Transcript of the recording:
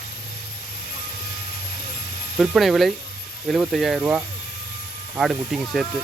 விற்பனை விலை 75,000 ரூபா, ஆடும் குட்டிங்க சேர்த்து.